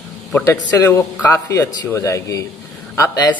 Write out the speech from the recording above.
Protection है वो काफ़ी अच्छी हो जाएगी। आप ऐसे।